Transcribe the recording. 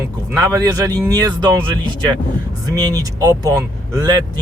Nawet jeżeli nie zdążyliście zmienić opon letnich.